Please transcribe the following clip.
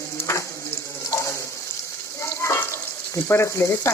ते परतलेले.